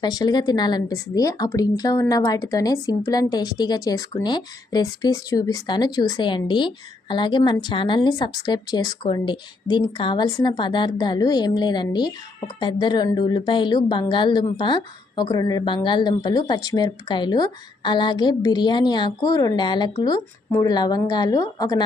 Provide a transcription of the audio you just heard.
స్పెషల్గా తినాలనిపిస్తుంది. అప్పుడు ఇంట్లో ఉన్న వాటితోనే సింపుల్ అండ్ టేస్టీగా చేసుకునే రెసిపీస్ చూపిస్తాను, చూసేయండి. అలాగే మన ఛానల్ని సబ్స్క్రైబ్ చేసుకోండి. దీనికి కావాల్సిన పదార్థాలు ఏం లేదండి, ఒక పెద్ద 2 ఉల్లిపాయలు, బంగాళదుంప ఒక 2 బంగాళదుంపలు, పచ్చిమిరపకాయలు, అలాగే బిర్యానీ ఆకు, 2 యాలకులు, 3 లవంగాలు, ఒక